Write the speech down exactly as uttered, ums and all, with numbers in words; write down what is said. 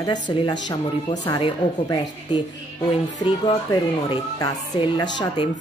Adesso li lasciamo riposare o coperti o in frigo per un'oretta. Se li lasciate in